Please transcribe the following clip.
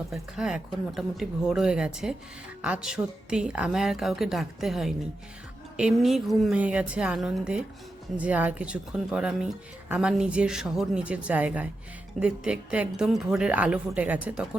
অপেক্ষা, এখন মোটামুটি ভোর হয়ে গেছে। আজ সত্যি আমায় আর কাউকে ডাকতে হয়নি, এমনিই ঘুম ভেঙে গেছে আনন্দে যে আর কিছুক্ষণ পর আমি আমার নিজের শহর, নিজের জায়গায়। দেখতে দেখতে একদম ভোরের আলো ফুটে গেছে। তখন।